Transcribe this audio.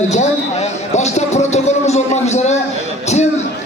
Başta protokolümüz olmak üzere tüm